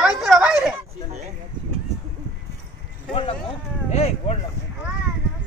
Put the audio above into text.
गोड़ लगो, ए गोड़ लगो।